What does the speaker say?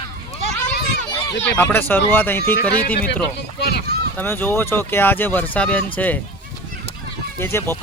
આપણે શરૂઆત અહીંથી કરી હતી મિત્રો. તમે જુઓ છો કે આ જે વર્ષાબેન છે એ જે.